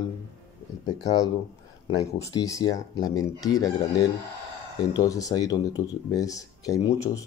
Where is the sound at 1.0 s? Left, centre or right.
Centre.